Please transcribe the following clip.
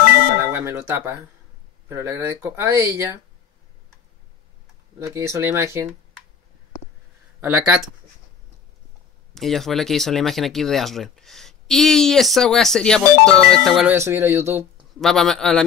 La weá me lo tapa. Pero le agradezco a ella, la que hizo la imagen. A la Cat. Ella fue la que hizo la imagen aquí de Azrael. Y esa weá sería por todo. Esta weá la voy a subir a YouTube. Va a la